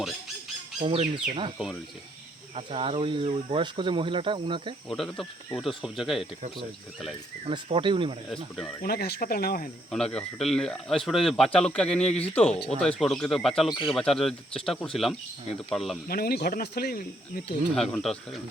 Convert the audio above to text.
কোমরের নিচে না? কোমরের নিচে। আচ্ছা, আর ওই ওই বয়স্ক যে মহিলাটা, উনাকে? ওটাকে তো ওটা সব জায়গায় এটেক করছে, থেতলাই দিচ্ছে। মানে স্পটেই উনি মারা গেছেন না? স্পটে মারা গেছে। ওনাকে হাসপাতালে নেওয়া হয়নি? ওনাকে হসপিটালে বাচ্চা লোককে আগে নিয়ে গেছি তো, ও তো স্পট, ওকে তো বাচ্চা লোককে বাঁচার চেষ্টা করছিলাম, কিন্তু পারলাম না। মানে উনি ঘটনাস্থলেই মৃত্যু হয়েছে? হ্যাঁ, ঘন্টা।